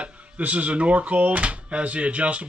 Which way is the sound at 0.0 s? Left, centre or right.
Right.